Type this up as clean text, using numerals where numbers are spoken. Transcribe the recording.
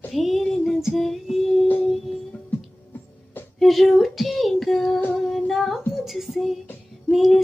फिर नजर रूठेगा ना मुझसे मेरे।